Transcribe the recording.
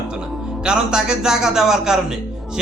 না, কারণ তাকে জায়গা দেওয়ার কারণে।